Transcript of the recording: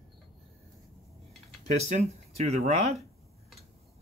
Piston to the rod.